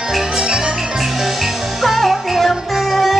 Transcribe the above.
古亭。